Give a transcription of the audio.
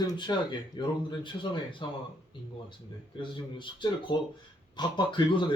최악의, 여러분들은 최선의 상황인 것 같은데 그래서 지금 숙제를 박박 긁어서.